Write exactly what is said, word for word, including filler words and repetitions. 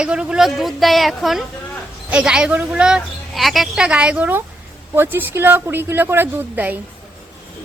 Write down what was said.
গরুগুলো দুধ দেয় এখন। এই গাই গরুগুলো এক একটা গাই গরু পঁচিশ কিলো কুড়ি কিলো করে দুধ দেয়।